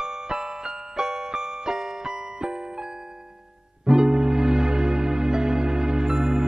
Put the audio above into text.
(no speech)